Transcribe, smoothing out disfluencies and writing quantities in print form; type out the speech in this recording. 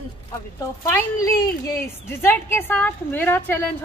अभी तो फाइनली ये इस डिजर्ट के साथ मेरा चैलेंज।